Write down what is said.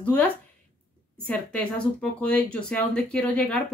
Dudas, certezas un poco de yo sé a dónde quiero llegar.